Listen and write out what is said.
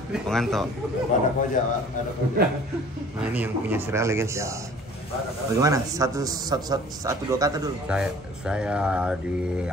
Penganto. Nah, ini yang punya Sereale, guys. Bagaimana? Satu dua kata dulu. Saya di.